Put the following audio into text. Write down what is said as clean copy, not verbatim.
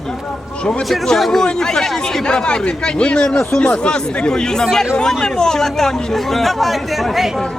Что вы такое? Червоні фашистські прапори. Вы, наверное, с ума сошли. Свастикою намальовані червоні. Давайте. Ей.